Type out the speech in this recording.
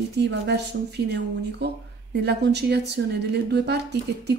Positiva verso un fine unico, nella conciliazione delle due parti che ti.